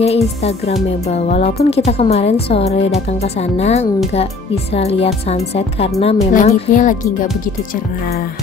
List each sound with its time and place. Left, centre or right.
0.0 s speech: left